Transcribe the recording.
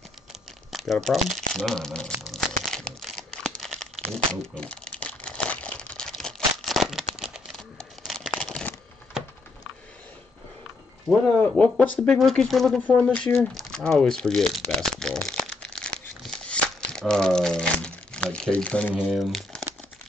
Got a problem? No, no, no, no. Nope, nope, nope. What's the big rookies we're looking for in this year? I always forget basketball. Like Cade Cunningham.